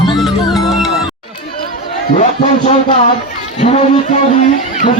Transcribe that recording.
Lakshman Sarkar, Subhajit Chowdhury.